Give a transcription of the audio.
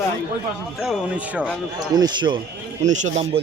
1900। 1900, 1900 দাম।